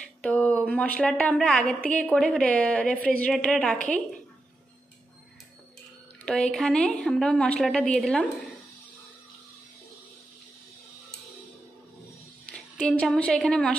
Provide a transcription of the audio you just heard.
তো মশলাটা আমরা আগের থেকেই করে রেফ্রিজারেটরে রাখি। তো এখানে আমরা মশলাটা দিয়ে দিলাম। 3 চামচ এখানে।